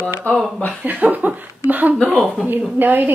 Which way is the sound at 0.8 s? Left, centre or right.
Right.